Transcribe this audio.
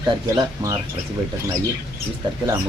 तारखेला महाराष्ट्राची बैठक नाही आहे, 20 तारखेला.